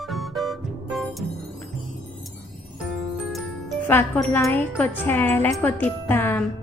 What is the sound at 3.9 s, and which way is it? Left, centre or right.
Wind chime, centre.